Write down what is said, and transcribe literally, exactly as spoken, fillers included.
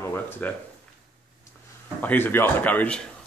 Work today. Oh, here's a view out the garage.